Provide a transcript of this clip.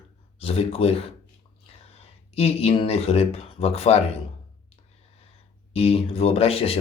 zwykłych i innych ryb w akwarium. I wyobraźcie sobie,